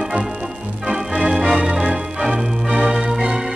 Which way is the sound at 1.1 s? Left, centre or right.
Right.